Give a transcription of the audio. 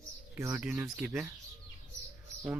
Gördüğünüz gibi.